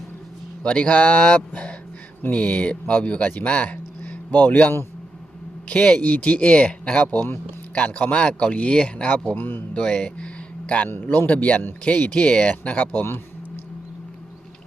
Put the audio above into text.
สวัสดีครับ มื้อนี้บ่าวบิวกาสิมา เว้าเรื่อง KETA นะครับผมการเข้ามาเกาหลีนะครับผมโดย การลงทะเบียน KETA นะครับผม